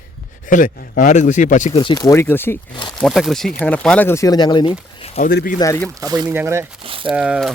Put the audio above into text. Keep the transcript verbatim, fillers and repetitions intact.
അല്ലേ? ആട് കൃഷി, പശു കൃഷി, കോഴി കൃഷി, മുട്ട കൃഷി, അങ്ങനെ പല കൃഷികളും ഞങ്ങളിനി അവതരിപ്പിക്കുന്നതായിരിക്കും. അപ്പോൾ ഇനി ഞങ്ങളുടെ.